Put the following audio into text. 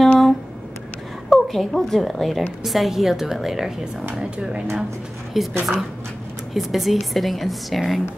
No. Okay, we'll do it later. He said he'll do it later. He doesn't want to do it right now. He's busy. He's busy sitting and staring.